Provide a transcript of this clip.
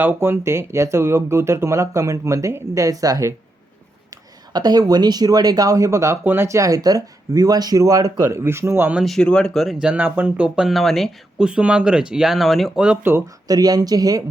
गाव कोणते? याचं योग्य उत्तर तुम्हाला कमेंटमध्ये द्यायचं आहे. आता हे वणी शिरवाडे गाव हे बघा कोणाचे आहे? तर विवा शिरवाडकर, विष्णू वामन शिरवाडकर, ज्यांना आपण टोपण नावाने कुसुमाग्रज या नावाने ओळखतो, तर यांचे हे.